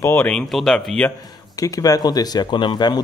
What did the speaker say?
Porém, todavia, o que que vai acontecer? A Konami vai mudar.